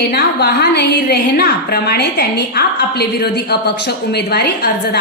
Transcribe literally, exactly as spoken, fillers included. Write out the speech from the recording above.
लेना वहा नहीं रहना प्रमाणे त्यांनी आप आपले विरोधी अपक्ष उमेदवारी अर्ज.